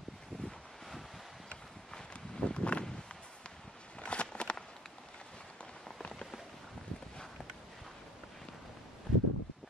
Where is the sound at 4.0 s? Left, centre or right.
Left.